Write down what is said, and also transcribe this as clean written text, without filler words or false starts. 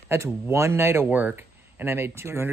That's one night of work, and I made 200.